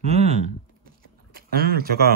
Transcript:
제가.